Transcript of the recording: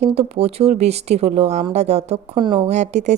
কিন্তু প্রচুর বৃষ্টি হলো। আমরা যতক্ষণ নৈহাটিতে।